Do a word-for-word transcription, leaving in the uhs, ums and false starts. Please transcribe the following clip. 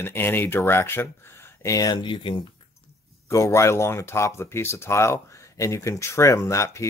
In any direction, and you can go right along the top of the piece of tile, and you can trim that piece.